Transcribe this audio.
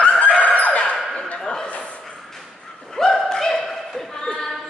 Back in the house. Woo! Here.